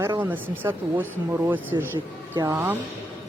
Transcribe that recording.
Померла на 78-му році життя.